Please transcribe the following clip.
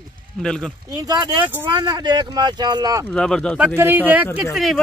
बिल्कुल। इंदा देख वाना देख माशाअल्लाह। जबरदस्त। बकरी देख कितनी।